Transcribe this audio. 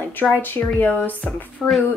Like dry Cheerios, some fruit.